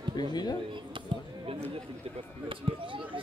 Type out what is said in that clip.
Le Junior.